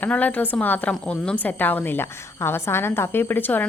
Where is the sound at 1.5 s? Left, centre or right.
Left.